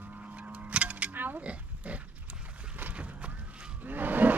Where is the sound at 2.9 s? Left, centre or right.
Right.